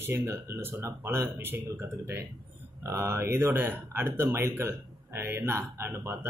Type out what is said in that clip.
விஷயங்கள்னு சொன்னால் பல விஷயங்கள் கற்றுக்கிட்டேன். இதோட அடுத்த மைல்கல் என்னன்னு பார்த்தா.